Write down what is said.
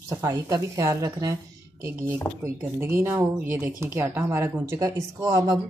सफाई का भी ख्याल रखना है कि ये कोई गंदगी ना हो। ये देखें कि आटा हमारा गूंद चुका है। इसको हम अब।